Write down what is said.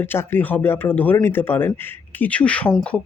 চাকরি হবে আপনারা ধরে নিতে পারেন। কিছু সংখ্যক।